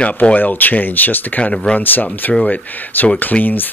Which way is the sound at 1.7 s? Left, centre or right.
Left.